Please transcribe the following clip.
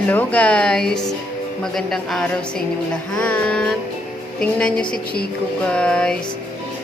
Hello guys! Magandang araw sa inyong lahat. Tingnan niyo si Chico, guys.